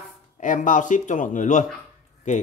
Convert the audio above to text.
Em bao ship cho mọi người luôn. Kể.